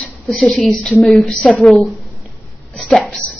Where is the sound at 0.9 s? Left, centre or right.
Centre.